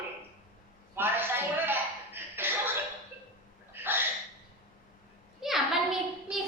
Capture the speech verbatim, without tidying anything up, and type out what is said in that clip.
มากูนี่แหละ เนี่ยมันมีมี